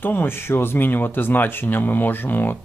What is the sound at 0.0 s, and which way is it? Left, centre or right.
Speech, left.